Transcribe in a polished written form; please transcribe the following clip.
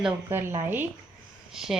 लवकर like, share.